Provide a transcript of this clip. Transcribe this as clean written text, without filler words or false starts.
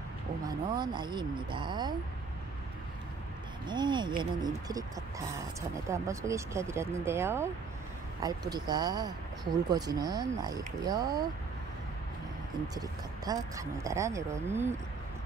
5만원 아이입니다. 그 다음에 얘는 인트리카타, 전에도 한번 소개시켜 드렸는데요. 알뿌리가 굵어지는 아이고요. 인트리카타 가느다란 이런.